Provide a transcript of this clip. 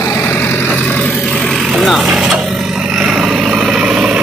ना.